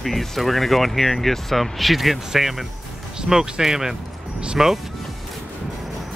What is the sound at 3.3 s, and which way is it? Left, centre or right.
Speech, centre.